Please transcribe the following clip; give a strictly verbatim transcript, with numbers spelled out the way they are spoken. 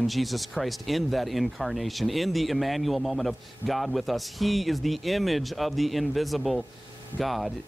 Jesus Christ in that incarnation, in the Emmanuel moment of God with us. He is the image of the invisible God.